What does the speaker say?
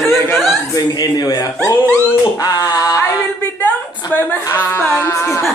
You're not going anywhere. Oh, I will be dumped by my husband.